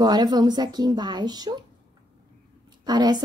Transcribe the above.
Agora, vamos aqui embaixo para essa